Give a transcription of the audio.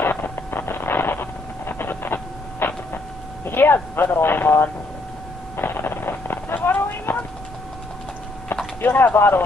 He has auto aim on. You have auto aim on? You have auto